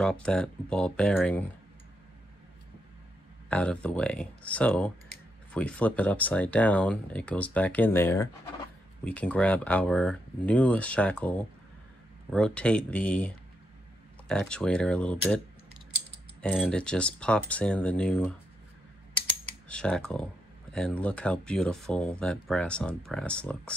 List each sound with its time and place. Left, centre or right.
0.0 s speech: centre
3.4 s speech: centre
19.7 s speech: centre